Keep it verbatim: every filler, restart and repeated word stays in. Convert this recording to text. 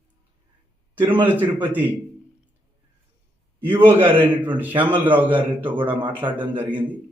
Tirumala Tirupati EO గారు అయినటువంటి శ్యామలరావు గారితో కూడా మాట్లాడడం జరిగింది.